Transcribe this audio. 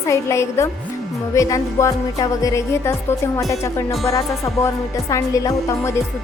साईडला एकदम वेदांत बॉर्नविटा वगैरे घेत असतो, तेव्हा त्याच्याकडनं बराच असा बॉर्नविटा सांडलेला होता मध्ये सुद्धा.